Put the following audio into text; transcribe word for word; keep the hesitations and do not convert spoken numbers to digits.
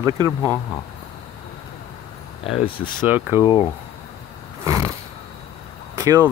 Look at them all. That is just so cool. Kill.